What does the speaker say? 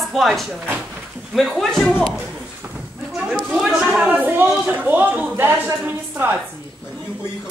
Бачили. Ми хочемо голову облдержадміністрації. Він поїхав.